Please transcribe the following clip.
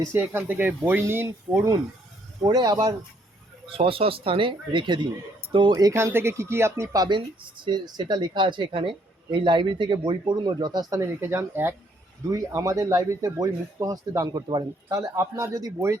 এসে এখান থেকে বই নিন, পড়ুন, পড়ে আবার স্ব স্ব স্থানে রেখে দিন। তো এখান থেকে কী কী আপনি পাবেন সেটা লেখা আছে এখানে। এই লাইব্রেরি থেকে বই পড়ুন ও যথাস্থানে রেখে যান, ১। ২, আমাদের লাইব্রেরিতে বই মুক্ত হস্তে দান করতে পারেন। তাহলে আপনার যদি বইয়ের